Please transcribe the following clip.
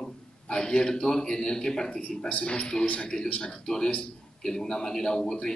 abierto en el que participásemos todos aquellos actores que de una manera u otra.